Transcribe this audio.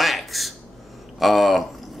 Max.